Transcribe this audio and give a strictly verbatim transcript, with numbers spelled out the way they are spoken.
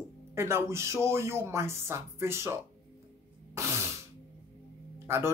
And I will show you my salvation. I don't.